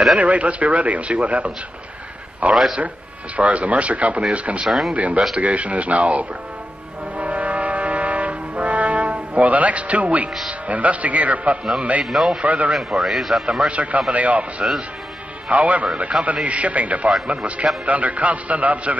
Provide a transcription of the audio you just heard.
At any rate, let's be ready and see what happens. All right, sir. As far as the Mercer Company is concerned, the investigation is now over. For the next 2 weeks, Investigator Putnam made no further inquiries at the Mercer Company offices. However, the company's shipping department was kept under constant observation.